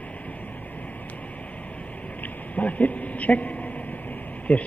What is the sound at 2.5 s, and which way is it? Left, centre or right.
Speech, left.